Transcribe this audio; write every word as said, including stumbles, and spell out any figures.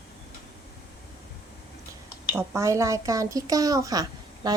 ต่อไปรายการที่ เก้า ค่ะ